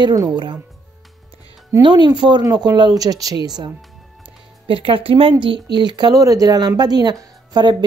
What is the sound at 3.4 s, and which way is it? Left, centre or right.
Speech, right.